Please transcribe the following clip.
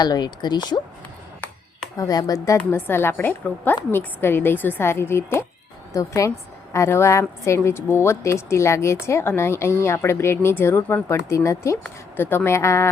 Add કરીશું. હવે આ બધા જ મસાલા આપણે પ્રોપર મિક્સ કરી દઈશું સારી રીતે. તો ફ્રેન્ડ્સ, આ રવા સેન્ડવિચ બહુ જ ટેસ્ટી લાગે છે અને અહીં આપણે બ્રેડની જરૂર પણ પડતી નથી. તો તમે આ